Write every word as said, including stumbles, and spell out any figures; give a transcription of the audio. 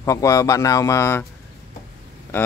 Hoặc bạn nào mà.